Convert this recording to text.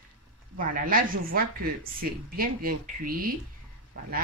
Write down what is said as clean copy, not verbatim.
Voilà, là je vois que c'est bien bien cuit. Voilà.